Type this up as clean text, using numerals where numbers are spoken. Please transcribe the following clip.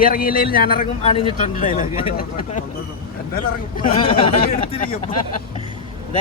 ഇറങ്ങിയില്ലെങ്കിൽ ഞാൻ ഇറങ്ങും ആണ് ഇനി ട്രെൻഡ് ഡയലോഗ്. എന്തായാലും ഇറങ്ങും, എടുത്തിരിക്കും.